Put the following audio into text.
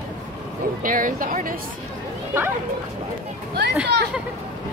There's the artist. Hi.